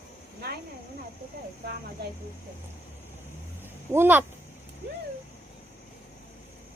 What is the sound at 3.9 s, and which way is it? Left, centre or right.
Speech, centre.